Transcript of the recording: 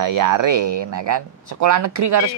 Bayare, nah kan sekolah negeri karo.